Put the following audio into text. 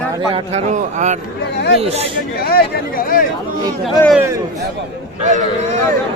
18.5 আর 20।